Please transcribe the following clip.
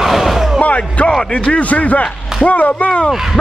My God, did you see that? What a move!